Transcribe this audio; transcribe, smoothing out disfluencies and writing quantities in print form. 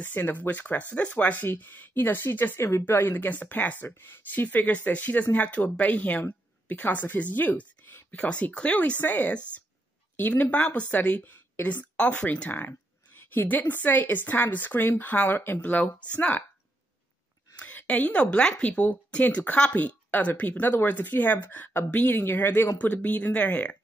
Sin of witchcraft. So that's why she's just in rebellion against the pastor. She figures that she doesn't have to obey him because of his youth, because he clearly says, even in Bible study, it is offering time. He didn't say it's time to scream, holler, and blow snot. And black people tend to copy other people. In other words, if you have a bead in your hair, they're going to put a bead in their hair.